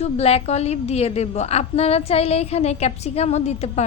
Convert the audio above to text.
Black olive দিয়ে দেব। আপনারা চাইলে এখানে ক্যাপসিকামও দিতে পারেন।